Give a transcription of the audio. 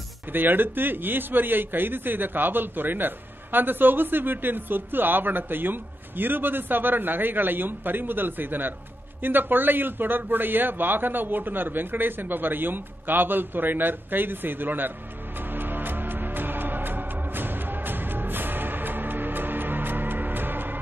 இதையடுத்து ஈஸ்வரியை கைது செய்த காவல்துறையினர் அந்த சொகுசு வீட்டின் சொத்து ஆவணத்தையும் 20 சவர நகைகளையும் பறிமுதல் செய்தனர். இந்த கொள்ளையில் தொடர்புடைய வாகன ஓட்டுநர் வெங்கடேஷ் என்பவரையும் காவல்துறையினர் கைது செய்துள்ளனர்.